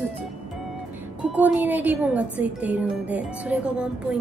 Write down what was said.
ここにねリボンがついているので、それがワンポイン